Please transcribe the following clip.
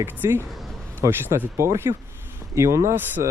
Секцій, ой, 16 поверхів. І у нас